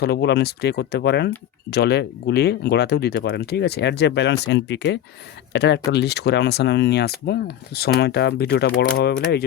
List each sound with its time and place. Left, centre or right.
0.0 s speech: left